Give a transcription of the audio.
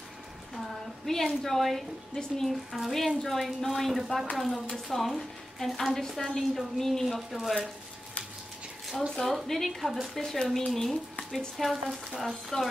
We enjoy listening, we enjoy knowing the background of the song and understanding the meaning of the word. Also, lyrics have a special meaning which tells us a story.